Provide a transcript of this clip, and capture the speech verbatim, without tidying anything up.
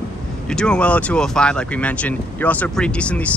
You're doing well at two oh five, like we mentioned. You're also pretty decently